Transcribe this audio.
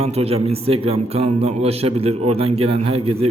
Hocam Instagram kanalından ulaşabilir. Oradan gelen herkese